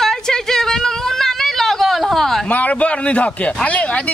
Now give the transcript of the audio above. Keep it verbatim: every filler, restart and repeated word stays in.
कहै छै जे ओहिमे मुन्ना नहीं लगल है। मारबर नहीं धके। अले।